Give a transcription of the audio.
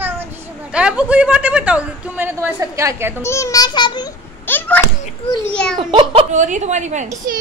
तैबू को ये बातें बताओगी क्यों? मैंने तुम्हारे साथ क्या किया? तुम मैं सभी रो रही है तुम्हारी बहन।